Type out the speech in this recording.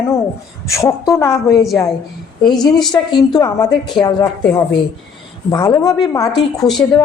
শক্ত না হয়ে যায়, এই জিনিসটা কিন্তু আমাদের খেয়াল রাখতে হবে। ভালোভাবে মাটি খসে দেওয়া।